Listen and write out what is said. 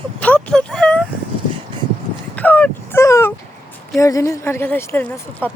Patladı. Korktum. Gördünüz mü arkadaşlar nasıl patladı?